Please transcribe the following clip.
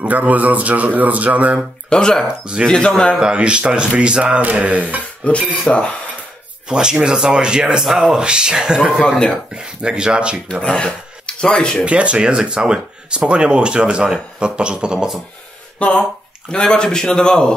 Gardło jest rozgrzane. Dobrze, zjedzone. Tak, już talerz wylizany. Do czysta. Płacimy za całość, jemy całość. Dokładnie. Jaki żarcik, naprawdę. Słuchajcie. Piecze język cały. Spokojnie mogło być to na wyzwanie. Patrząc po tą mocą. No, jak najbardziej by się nadawało.